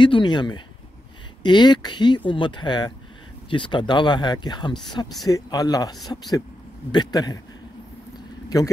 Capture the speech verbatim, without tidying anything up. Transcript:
दुनिया में एक ही उम्मत है जिसका दावा है कि हम सबसे आला, सबसे बेहतर हैं, क्योंकि।